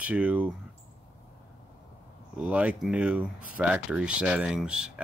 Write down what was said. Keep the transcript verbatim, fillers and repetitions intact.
To like new factory settings.